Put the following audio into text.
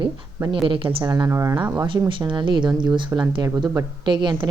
ಬನ್ನಿ, ಬೇರೆ ಕೆಲಸಗಳನ್ನ ನೋಡೋಣ. ವಾಷಿಂಗ್ ಮಿಷಿನಲ್ಲಿ ಇದೊಂದು ಯೂಸ್ಫುಲ್ ಅಂತ ಹೇಳ್ಬೋದು ಬಟ್ಟೆಗೆ ಅಂತಲೇ.